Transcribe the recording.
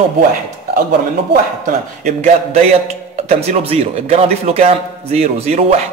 بواحد، أكبر منه بواحد، تمام. يبقى ديت تمثيله ب zero، يبقى أنا أضيف له كام؟ 0 0 1.